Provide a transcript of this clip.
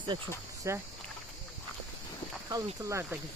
De çok güzel. Kalıntılar da güzel.